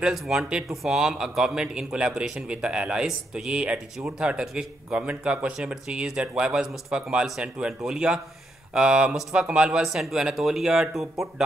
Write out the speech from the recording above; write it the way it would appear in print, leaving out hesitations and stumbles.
Liberals wanted to form a government in collaboration with the Allies. तो ये attitude था Turkish government का। Question number 3 is that why was Mustafa Kemal sent to Anatolia? Mustafa Kemal was sent to Anatolia to put